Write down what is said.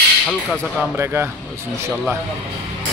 हल्का सा काम रहेगा बस इंशाल्लाह।